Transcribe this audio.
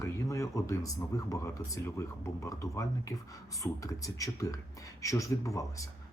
Україною один з нових багатоцільових бомбардувальників Су-34. Що ж відбувалося?